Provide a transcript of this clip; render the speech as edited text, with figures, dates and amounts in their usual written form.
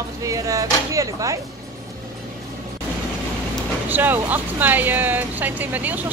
Het weer heerlijk bij. Zo, achter mij zijn Tim en Niels al.